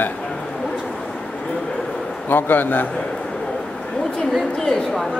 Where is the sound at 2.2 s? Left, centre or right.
Left.